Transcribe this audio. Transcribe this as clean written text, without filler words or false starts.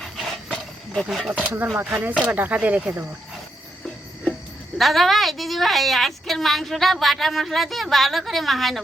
দেখুন কত সুন্দর মাখানো হয়েছে। এবার ঢাকা দিয়ে রেখে দেবো। দাদা ভাই, দিদি ভাই, আজকের মাংসটা বাটা মশলা দিয়ে ভালো করে মাখাই নেবো।